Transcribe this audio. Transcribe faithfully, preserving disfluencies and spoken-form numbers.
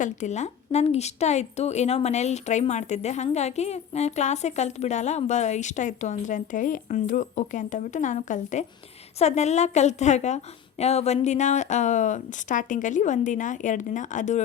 ಕಲಿತಿಲ್ಲ. ನನ್ಗೆ ಇಷ್ಟ ಇತ್ತು, ಏನೋ ಮನೇಲಿ ಟ್ರೈ ಮಾಡ್ತಿದ್ದೆ. ಹಾಗಾಗಿ ಕ್ಲಾಸೇ ಕಲ್ತು ಬಿಡಲ್ಲ ಬ ಇಷ್ಟ ಇತ್ತು ಅಂದರೆ ಅಂಥೇಳಿ ಅಂದರು. ಓಕೆ ಅಂತಂದ್ಬಿಟ್ಟು ನಾನು ಕಲಿತೆ. ಸೊ ಅದನ್ನೆಲ್ಲ ಕಲಿತಾಗ ಒಂದಿನ ಸ್ಟಾರ್ಟಿಂಗಲ್ಲಿ ಒಂದಿನ, ಎರಡು ದಿನ ಅದು.